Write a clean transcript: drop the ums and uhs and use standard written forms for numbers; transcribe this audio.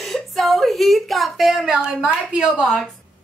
So Heath got fan mail in my P.O. box.